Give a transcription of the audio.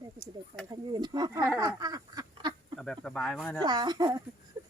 ได้ก็จะได้ไปทางอื่น เอาแบบสบายมากนะ จ้า